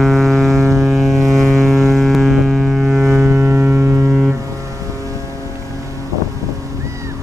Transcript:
(no speech)